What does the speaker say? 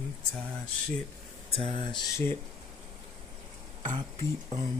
Tie shit, tie shit. I be on.